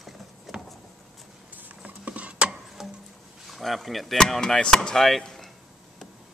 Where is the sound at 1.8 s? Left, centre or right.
Right.